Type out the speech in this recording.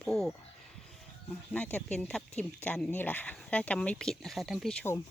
ผู้ น่าจะเป็นทับทิมจันทร์นี่แหละค่ะถ้าจำไม่ผิดนะคะท่านผู้ชม